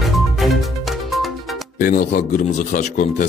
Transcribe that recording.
Beynəlxalq Qırmızı Xaç Komitəsi.